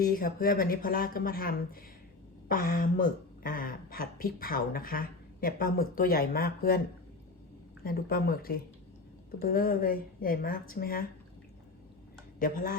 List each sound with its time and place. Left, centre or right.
0.0 s speech: left
7.9 s speech: left
12.4 s speech: left